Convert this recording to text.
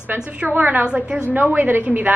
Expensive stroller, and I was like, there's no way that it can be that